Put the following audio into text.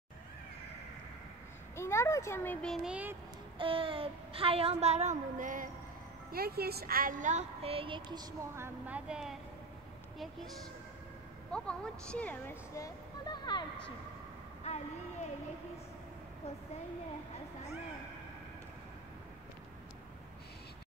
اینا رو که می‌بینید پیامبرامونه. یکیش الله، یکیش محمده، یکیش بابا اون چی نوشته؟ حالا هرچی، علیه، یکیش حسین، حسنه.